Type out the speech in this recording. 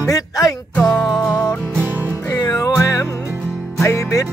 Biết anh còn yêu em, hay biết.